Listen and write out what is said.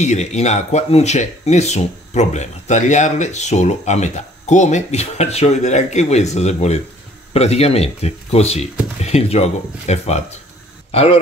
In acqua non c'è nessun problema, tagliarle solo a metà. Come? Vi faccio vedere anche questo se volete. Praticamente così il gioco è fatto. Allora.